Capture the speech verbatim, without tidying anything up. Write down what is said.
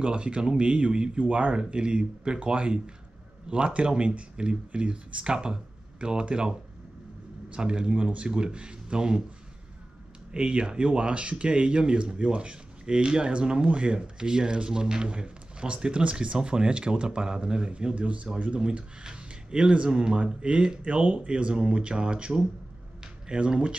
Ela fica no meio e, e o ar, ele percorre lateralmente, ele, ele escapa pela lateral, sabe? A língua não segura. Então, ella, eu acho que é ella mesmo, eu acho. Ella es una mujer, ella es una mujer. Nossa, ter transcrição fonética é outra parada, né, velho? Meu Deus do céu, ajuda muito. Él es un, él es un muchacho, es un muchacho.